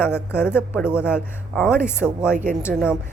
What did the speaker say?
கருதப்படுவதால் ஆடி செவ்வாய் என்று நாம்.